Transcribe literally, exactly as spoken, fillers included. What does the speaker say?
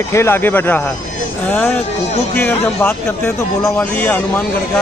खेल आगे बढ़ रहा है। खो खो की अगर जब बात करते हैं तो बोलावाली या हनुमानगढ़ का।